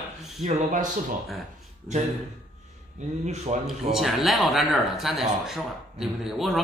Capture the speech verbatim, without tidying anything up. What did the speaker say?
你是老板师傅。哎，这，你你说你说。你既然来到咱这儿了，咱再说实话，对不对？我说。